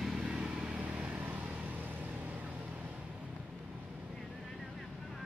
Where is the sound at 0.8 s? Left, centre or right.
Right.